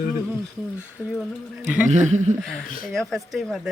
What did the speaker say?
അയ്യോ, ഒന്നും പറയാനില്ല. ഞാൻ ഫസ്റ്റ് ടൈം.